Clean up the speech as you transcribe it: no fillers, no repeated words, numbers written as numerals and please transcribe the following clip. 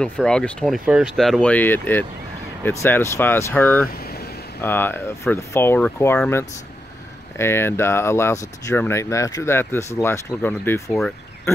For August 21st. That way it satisfies her for the fall requirements and allows it to germinate. And after that, this is the last we're going to do for it.